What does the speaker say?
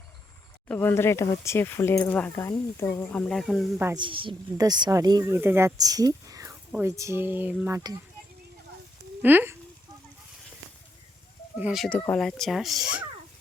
তো বন্ধুরা, এটা হচ্ছে ফুলের বাগান। তো আমরা এখন বিয়েতে যাচ্ছি, ওই যে মাঠে। এখানে শুধু কলার চাষ।